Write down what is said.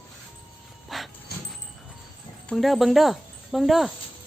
เบิ่งเด้อเบิ่งเด้อเบิ่งเด้อ